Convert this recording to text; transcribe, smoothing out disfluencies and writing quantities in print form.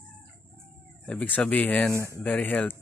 Ibig sabihin, very healthy.